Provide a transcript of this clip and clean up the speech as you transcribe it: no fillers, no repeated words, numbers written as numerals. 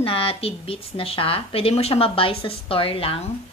Na tidbits na siya. Pwede mo siya mabuy sa store lang.